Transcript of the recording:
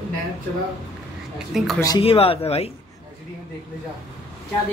कितनी खुशी की बात है भाई। देख ले जा। क्या?